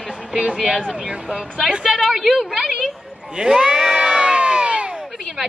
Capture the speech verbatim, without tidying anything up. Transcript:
This enthusiasm here, folks. I said, are you ready? Yeah! We begin by